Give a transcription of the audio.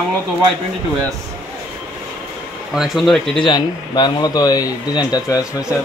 মূলত Y22s, অনেক সুন্দর একটি ডিজাইন। ভাইয়ের মূলত এই ডিজাইনটা চয়েস হয়েছে।